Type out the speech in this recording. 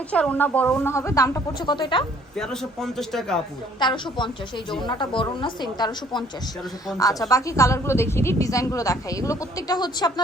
আর ওড়না বড় ওড়না হবে। দামটা পড়ছে কত এটা? 1350 টাকা আপু। 1350। এই যে ওড়নাটা বড় ওড়না, সেম 1350। 1350। আচ্ছা, বাকি কালারগুলো দেখিয়ে দিই, ডিজাইনগুলো দেখাই। এগুলো প্রত্যেকটা হচ্ছে আপনার।